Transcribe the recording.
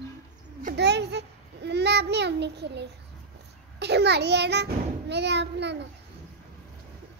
میں اپنی اپنی کھیلے۔ ماڑی ہے نا، میرے اپنا نا۔